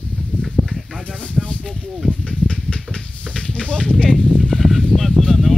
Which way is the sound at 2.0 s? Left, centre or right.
Left.